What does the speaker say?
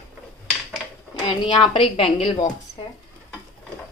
And यहाँ पर एक बैंगल बॉक्स है।